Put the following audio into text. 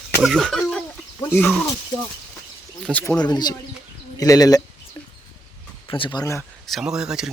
ஐயோ ஐயோ friends, phone இருந்துச்சு. இல்லை இல்லை இல்லை ஃப்ரெண்ட்ஸ், பாருங்களேன், செம கொய்யா காய்ச்சிருக்கு.